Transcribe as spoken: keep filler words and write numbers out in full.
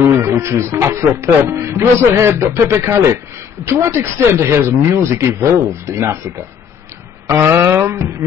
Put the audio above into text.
Which is Afro-pop. You also had Pepe Kalle. To what extent has music evolved in Africa? Um,